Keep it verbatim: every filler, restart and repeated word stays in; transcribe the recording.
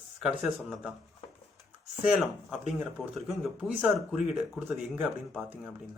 கடைசியாக சொன்னது தான். சேலம் அப்படிங்கிற பொறுத்த வரைக்கும் இங்கே புவிசார் குறியீடு கொடுத்தது எங்கே அப்படின்னு பார்த்தீங்க அப்படின்னா.